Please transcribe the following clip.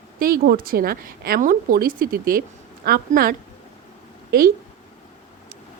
তেই ঘটছে না, এমন পরিস্থিতিতে আপনার এই।